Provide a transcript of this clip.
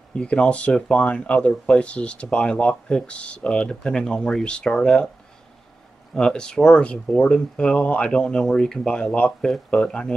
You can also find other places to buy lockpicks depending on where you start at. As far as Vvardenfell, I don't know where you can buy a lockpick, but I know